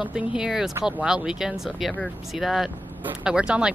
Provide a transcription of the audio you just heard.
Something here. It was called Wild Weekend, so if you ever see that, I worked on like